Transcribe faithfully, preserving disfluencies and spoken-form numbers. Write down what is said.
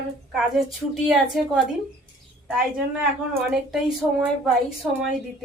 কাজের ছুটি আছে কদিন, তাই জন্য এখন অনেকটাই সময় পাই সময় দিতে।